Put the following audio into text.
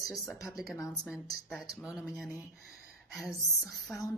It's just a public announcement that Mona Monyane has found.